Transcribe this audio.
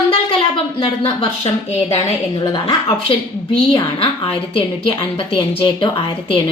സന്താൽ കലാപം നടന്ന വർഷം ഏതാണ് എന്നുള്ളതാണ്. ഓപ്ഷൻ ബി ആണ്, 1855 ടു.